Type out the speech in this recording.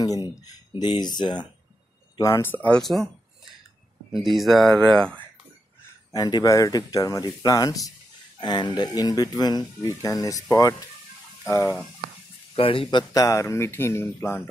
In these plants also. These are antibiotic turmeric plants, and in between we can spot kadhi patta or mithi neem plant.